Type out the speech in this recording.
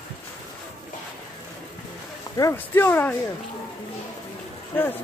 They're still out here. Yes.